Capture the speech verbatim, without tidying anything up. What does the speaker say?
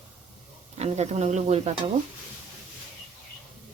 আমি ততক্ষণ ওগুলো গোল পাকাবো।